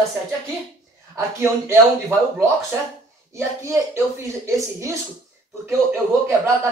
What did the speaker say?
17 aqui. Aqui é onde vai o bloco, certo? E aqui eu fiz esse risco porque eu vou quebrar.